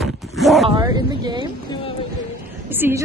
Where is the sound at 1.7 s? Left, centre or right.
Centre.